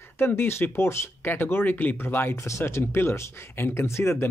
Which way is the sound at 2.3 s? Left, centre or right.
Left.